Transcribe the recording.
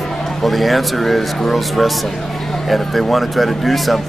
Well, the answer is girls wrestling. And if they want to try to do something,